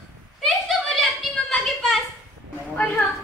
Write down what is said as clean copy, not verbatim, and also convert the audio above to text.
भेज दो मुझे अपनी मम्मा के पास। और हाँ।